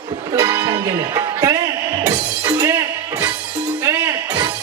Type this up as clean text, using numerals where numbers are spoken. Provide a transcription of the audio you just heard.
तो छान गेल्या. तळ्यात तळ्यात तळ्यात.